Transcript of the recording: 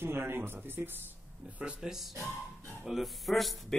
Learning or statistics in the first place? Well, the first